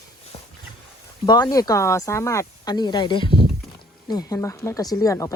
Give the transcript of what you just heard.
เบาะนี่ก็สามารถอันนี้ได้เด้ นี่เห็นบ่ มันก็สิเลื่อนออกไป